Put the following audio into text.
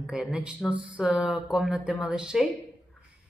Начну с комнаты малышей.